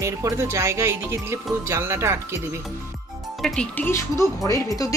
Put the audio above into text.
এরপরে তো জায়গা এদিকে দিলে পুরো জানলাটা আটকে দেবে। একটা টিকটিকি শুধু ঘরের ভেতর দিয়ে।